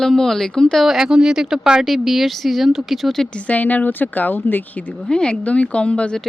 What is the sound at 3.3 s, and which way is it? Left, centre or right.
Speech, left.